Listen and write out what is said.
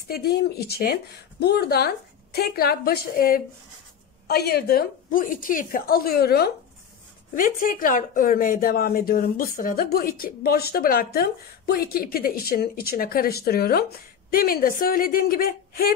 İstediğim için buradan tekrar ayırdığım bu iki ipi alıyorum ve tekrar örmeye devam ediyorum bu sırada. Bu iki boşta bıraktığım bu iki ipi de içine karıştırıyorum. Demin de söylediğim gibi hep